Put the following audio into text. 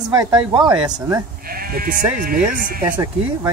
Vai estar igual a essa, né? Daqui 6 meses, essa aqui vai